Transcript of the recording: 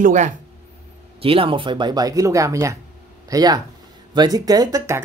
Kg. Chỉ là 1,77 kg thôi nha. Thấy chưa? Về thiết kế tất cả.